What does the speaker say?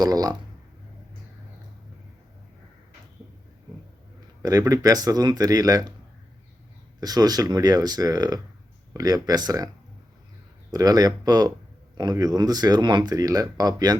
சொல்லலாம். வேறு எப்படி பேசுறதுன்னு தெரியல. சோஷியல் மீடியா வழியாக பேசுகிறேன். ஒரு வேளை எப்போ உனக்கு இது வந்து சேருமான்னு தெரியல, பாப்பியான்னு.